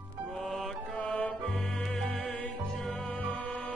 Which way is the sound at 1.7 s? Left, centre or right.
Centre.